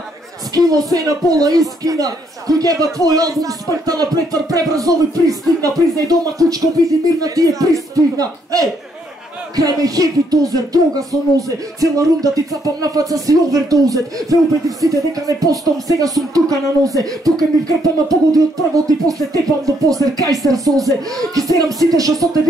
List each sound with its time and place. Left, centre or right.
0.6 s music: right
20.7 s speech: centre
21.2 s music: right